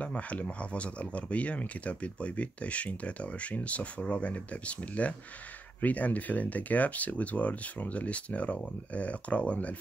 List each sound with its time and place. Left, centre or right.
0.0 s speech: left